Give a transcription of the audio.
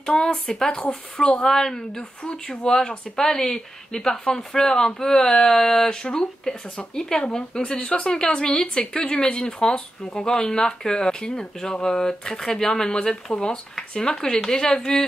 C'est pas trop floral de fou, tu vois, genre c'est pas les parfums de fleurs un peu chelou. Ça sent hyper bon. Donc c'est du 75 ml, c'est que du made in France. Donc encore une marque clean, genre très très bien, Mademoiselle Provence. C'est une marque que j'ai déjà vue.